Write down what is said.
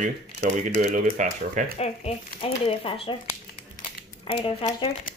You, so we can do it a little bit faster, okay? Okay, I can do it faster. I can do it faster.